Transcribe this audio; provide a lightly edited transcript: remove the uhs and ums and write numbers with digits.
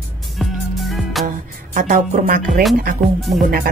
Atau kurma kering, aku menggunakan.